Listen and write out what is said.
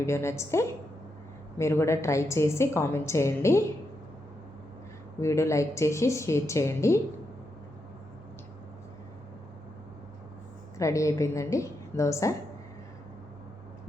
Video నచ్చితే మీరు కూడా ట్రై చేసి కామెంట్ చేయండి. వీడియో లైక్ చేసి షేర్ చేయండి. రెడీ అయిపోయిందండి దోశ.